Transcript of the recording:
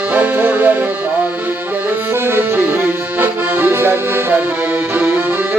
Motorları Maldivlere süreceğiz. Güzel günler göreceğiz.